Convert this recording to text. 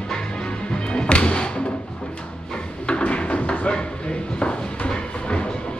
Okay.